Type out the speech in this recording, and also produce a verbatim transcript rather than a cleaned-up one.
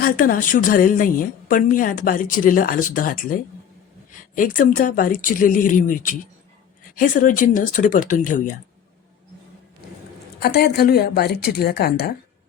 घालताना शूट झालेलं नाही आहे, पण मी ह्यात बारीक चिरलेलं आलंसुद्धा घातलं आहे. एक चमचा बारीक चिरलेली हिरवी मिरची. हे सर्व जिन्नस थोडे परतून घेऊया. आता यात घालूया बारीक चिरलेला कांदा.